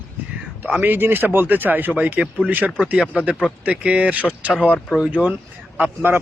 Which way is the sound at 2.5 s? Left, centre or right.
Right.